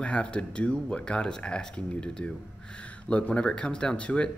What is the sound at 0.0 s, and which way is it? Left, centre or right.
A man's voice, centre.